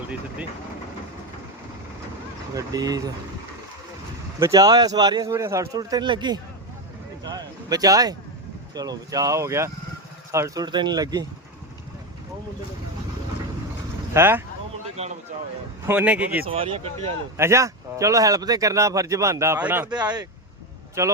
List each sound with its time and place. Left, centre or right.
2.6 s speech: centre
4.4 s speech: centre
14.1 s speech: centre
15.0 s speech: right
15.9 s speech: centre
16.5 s speech: centre
17.3 s speech: centre